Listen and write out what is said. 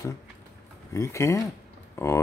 You can. Oh.